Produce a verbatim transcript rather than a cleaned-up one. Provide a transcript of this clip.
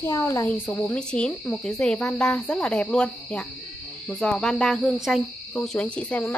Theo là hình số bốn mươi chín, một cái dề Vanda rất là đẹp luôn. Ạ. Một giò Vanda hương chanh. Cô chú anh chị xem.